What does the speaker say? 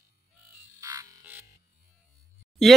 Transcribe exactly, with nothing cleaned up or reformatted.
ये।